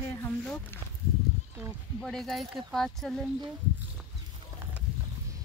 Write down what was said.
हम लोग तो बड़े गाय के पास चलेंगे।